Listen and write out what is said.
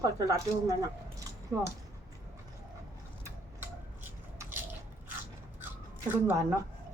ผักสลัดอยู่นั่นน่ะ บ่ แต่เพิ่นหวานเนาะ